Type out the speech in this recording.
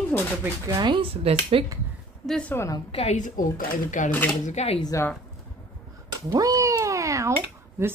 What to pick, guys? Let's pick this one up, guys. Oh, guys, guys, guys, guys. Wow. This.